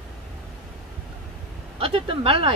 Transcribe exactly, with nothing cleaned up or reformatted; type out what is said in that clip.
어쨌든 말라요.